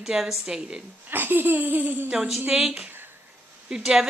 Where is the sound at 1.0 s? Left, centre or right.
Right.